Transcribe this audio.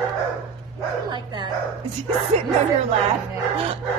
I like that. Is he sitting on your lap?